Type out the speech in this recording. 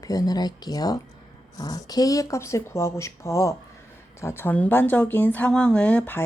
표현을 할게요. K의 값을 구하고 싶어. 자, 전반적인 상황을 봐야.